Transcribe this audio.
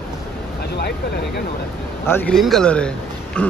आज white colour है क्या नवरात्रि? आज ग्रीन कलर है.